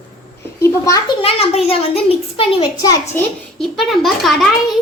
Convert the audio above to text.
இப்போ பார்த்தீங்கன்னா நம்ம இதை வந்து மிக்ஸ் பண்ணி வச்சாச்சு. இப்போ நம்ம கடாய்.